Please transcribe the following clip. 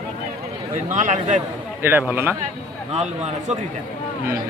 ওই নাল আলুটাই ভালো। এটাই ভালো না? নাল মানে চকরিটা। হুম।